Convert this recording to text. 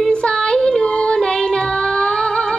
ใสดูในนา